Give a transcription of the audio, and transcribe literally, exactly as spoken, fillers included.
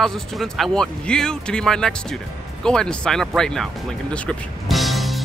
Students. I want you to be my next student. Go ahead and sign up right now. Link in the description.